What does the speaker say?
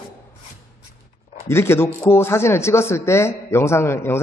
이렇게 놓고 사진을 찍었을 때 영상을